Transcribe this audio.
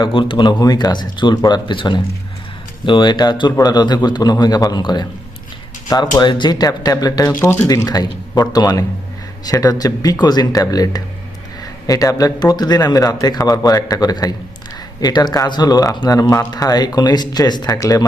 গুরুত্বপূর্ণ ভূমিকা আছে চুল পড়ার পিছনে। তো এটা চুল পড়ার রোধে গুরুত্বপূর্ণ ভূমিকা পালন করে। তারপরে যে ট্যাবলেটটা আমি প্রতিদিন খাই বর্তমানে, সেটা হচ্ছে বিকোজিন ট্যাবলেট। এই ট্যাবলেট প্রতিদিন আমি রাতে খাবার পর একটা করে খাই। এটার কাজ হলো আপনার মাথায় কোনো স্ট্রেস থাকলে,